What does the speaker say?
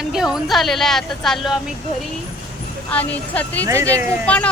घेऊन झालेलं आहे, आता चाललो आम्ही घरी. आणि छत्रीचं जे कुपन.